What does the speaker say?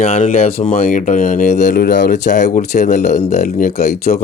ഞാനും ലേസം വാങ്ങിട്ടോ. ഞാൻ ഏതായാലും രാവിലെ ചായ കുടിച്ചായിരുന്നല്ലോ, എന്തായാലും ഞാൻ കഴിച്ചു.